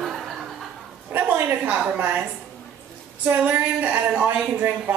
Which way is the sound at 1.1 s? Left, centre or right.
Right.